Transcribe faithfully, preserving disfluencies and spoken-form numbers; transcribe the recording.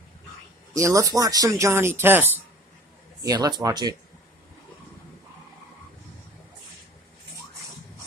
Yeah, let's watch some Johnny Test. Yeah, let's watch it.